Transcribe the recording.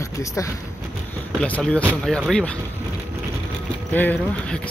Aquí está. Las salidas son ahí arriba. Pero hay que